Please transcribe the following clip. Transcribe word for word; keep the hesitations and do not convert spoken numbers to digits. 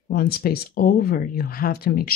One space over, you have to make